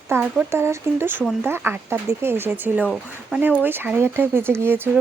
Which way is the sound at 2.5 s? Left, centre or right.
Right.